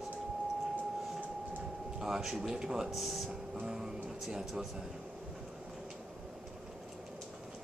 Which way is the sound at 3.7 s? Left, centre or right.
Centre.